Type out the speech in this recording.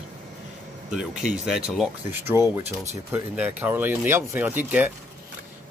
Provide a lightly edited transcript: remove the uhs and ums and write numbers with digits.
The little keys there to lock this drawer, which obviously I put in there currently. And the other thing I did get